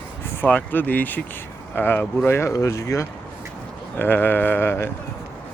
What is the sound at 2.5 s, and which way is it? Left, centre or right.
Speech, left.